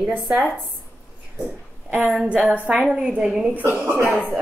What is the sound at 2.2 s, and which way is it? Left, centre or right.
Speech, right.